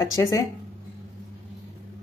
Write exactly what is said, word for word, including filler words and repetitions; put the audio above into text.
अच्छे से।